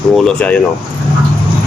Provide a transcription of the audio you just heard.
Kumulo siya, yun oh.